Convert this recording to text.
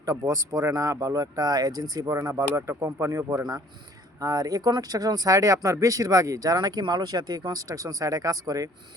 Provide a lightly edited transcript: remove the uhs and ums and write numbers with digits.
একটা বস পড়ে না, ভালো একটা এজেন্সি পড়ে না, ভালো একটা কোম্পানিও পড়ে না। আর এই কনস্ট্রাকশন সাইডে আপনার বেশিরভাগই যারা নাকি মালয়েশিয়াতে এই কনস্ট্রাকশন সাইডে কাজ করে,